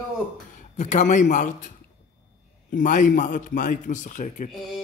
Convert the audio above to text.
וכמה הימרת? מה הימרת? מה היית משחקת?